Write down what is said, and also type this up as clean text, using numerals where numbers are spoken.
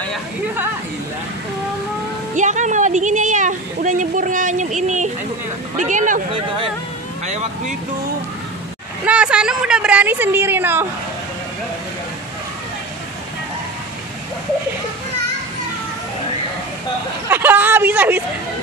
Ya kan malah dingin ya. Udah nyebur nggak nyeb ini. Digendong. Kayak waktu itu. No, Sanum udah berani sendiri, no. Bisa.